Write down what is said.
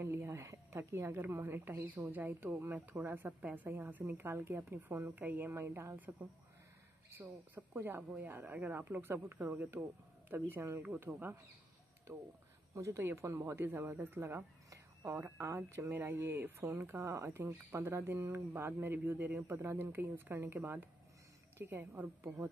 लिया है ताकि अगर मोनेटाइज हो जाए तो मैं थोड़ा सा पैसा यहाँ से निकाल के अपने फ़ोन का EMI डाल सकूँ। सो सब कुछ आप हो यार, अगर आप लोग सपोर्ट करोगे तो तभी चैनल ग्रोथ होगा। तो मुझे तो ये फ़ोन बहुत ही ज़बरदस्त लगा और आज मेरा ये फ़ोन का I think 15 दिन बाद मैं रिव्यू दे रही हूँ, 15 दिन का यूज़ करने के बाद, ठीक है। और बहुत।